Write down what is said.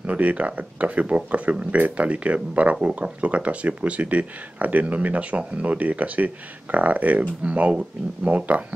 N'o de ye ka gafe bɔ, gafe min bɛ tali kɛ baarako kan, fo ka taa se procéder à des nominations, n'o de ye ka se ka maaw ta.